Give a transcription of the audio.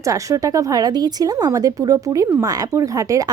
400 টাকা ভাড়া দিয়েছিলাম আমাদের পুরোপুরি মায়াপুর ঘাটের।